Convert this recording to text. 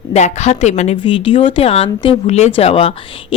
দেখাতে, মানে ভিডিওতে আনতে ভুলে যাওয়া।